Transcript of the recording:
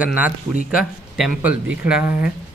जगन्नाथपुरी का टेम्पल दिख रहा है।